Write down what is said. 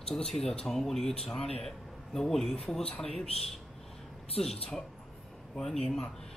这个车子从物流寄上来，那物流服务差了一批，自己拆。我人嘛。